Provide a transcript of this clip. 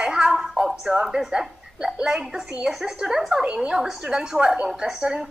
I have observed is that like the CSE students or any of the students who are interested in